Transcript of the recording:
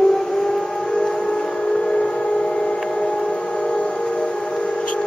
(no speech)